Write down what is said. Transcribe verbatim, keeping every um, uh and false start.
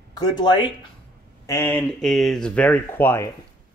Good light and is very quiet.